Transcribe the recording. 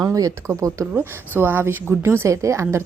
ఎత్తుకోబోతుర్రు. So ఆ good news అయితే అందరితో.